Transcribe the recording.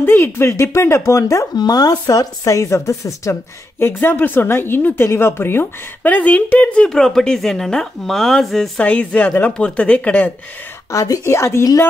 It will depend upon the mass or size of the system. Example சொன்னால் இன்னும் தெளிவாக புரியும். Whereas intensive properties என்னென்னா மாசு, சைஸு அதெல்லாம் பொறுத்ததே கிடையாது. அது இல்லாமல்.